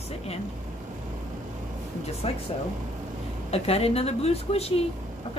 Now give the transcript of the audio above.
It in, just like so. I got another blue squishy.